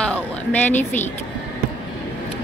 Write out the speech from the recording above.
Magnifique.